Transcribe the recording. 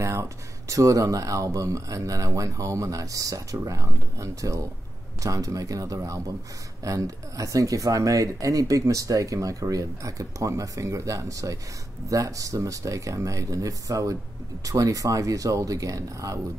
Out, toured on that album, and then I went home and I sat around until time to make another album. And I think if I made any big mistake in my career, I could point my finger at that and say, that's the mistake I made. And if I were 25 years old again, I would